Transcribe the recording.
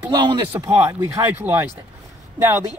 Blown this apart. We hydrolyzed it. Now, the